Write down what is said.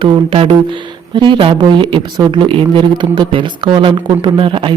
ఉంటాడు. మరి రాబోయే ఎపిసోడ్లో ఏం జరుగుతుందో తెలుసుకోవాలనుకుంటున్నారా?